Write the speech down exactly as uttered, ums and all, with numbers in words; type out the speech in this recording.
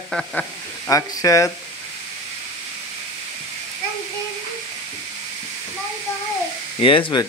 Akshat. And then my boy. Yes, but.